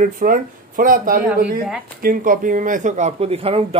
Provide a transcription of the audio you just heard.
Front Farah तालिब अजीज king copy में मैं इस वक्त आपको दिखा रहा हूँ।